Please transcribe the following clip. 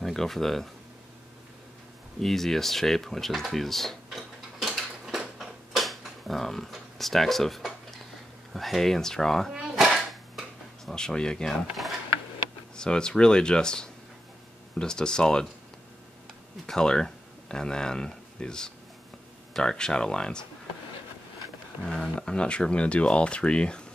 I go for the easiest shape, which is these stacks of hay and straw. So I'll show you again. So it's really just a solid color and then these dark shadow lines. And I'm not sure if I'm going to do all three.